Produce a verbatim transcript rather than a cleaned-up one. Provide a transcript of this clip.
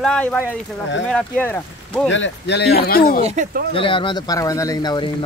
Y vaya, dice, la primera piedra. Boom. Ya le, ya le Armando, ya le Armando para cuando le inauguré.